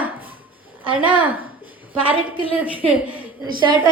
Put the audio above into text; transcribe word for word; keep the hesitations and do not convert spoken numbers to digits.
ಅಣ್ಣ, parrot colour shirt.